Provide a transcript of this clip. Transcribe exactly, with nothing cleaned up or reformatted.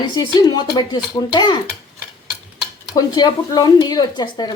కలిసేసి మూత పెట్టేసుకుంటే కొంచెంసేపట్లో నీళ్ళు వచ్చేస్తాయి.